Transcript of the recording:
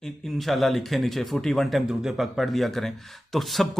इंशाअल्लाह लिखे नीचे, 41 टाइम दुरूद पाक पढ़ दिया करें तो सब।